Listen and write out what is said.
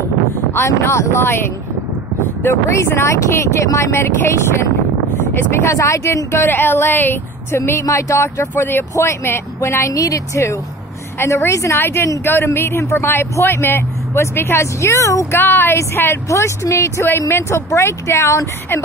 I'm not lying. The reason I can't get my medication is because I didn't go to LA to meet my doctor for the appointment when I needed to. And the reason I didn't go to meet him for my appointment was because you guys had pushed me to a mental breakdown and